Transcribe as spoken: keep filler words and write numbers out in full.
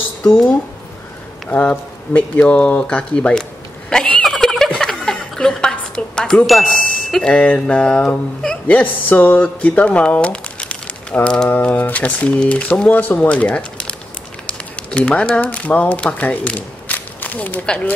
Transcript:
To uh, make your kaki baik. Kelupas, kelupas. Kelupas. And um, yes, so kita mau uh, kasih semua-semua lihat gimana mau pakai ini. Ini buka dulu.